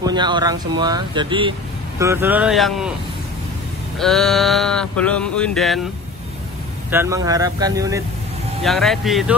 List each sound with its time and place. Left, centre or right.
0.0 s speech: centre
2.0 s sheep: centre
4.0 s sheep: centre
6.9 s speech: centre
8.6 s sheep: centre